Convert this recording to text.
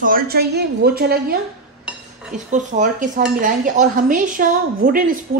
Salt चाहिए वो चला गया, इसको सॉल्ट के साथ मिलाएंगे। और हमेशा वुडन स्पून।